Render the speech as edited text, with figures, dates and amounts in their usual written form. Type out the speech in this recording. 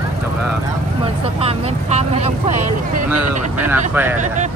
จบแล้ว เหมือนสะพานแม่ข้ามแม่น้ำแควเลย เออเหมือนแม่น้ำแควเลยอะ